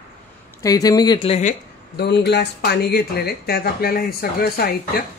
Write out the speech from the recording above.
तर इथे मी घेतले हे 2 ग्लास पाणी घेतलेले, त्यात आपल्याला हे सगळं साहित्य.